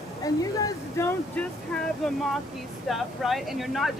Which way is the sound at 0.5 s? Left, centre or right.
Centre.